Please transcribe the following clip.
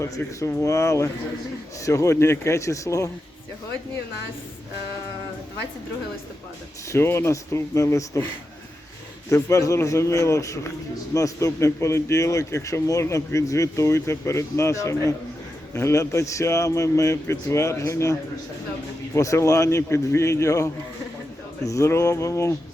Зафіксували. Сьогодні яке число? Сьогодні у нас 22 листопада. Все, наступне листопад. Тепер зрозуміло, що наступний понеділок, якщо можна, підзвітуйте перед нашими глядачами. Ми підтвердження, посилання під відео зробимо.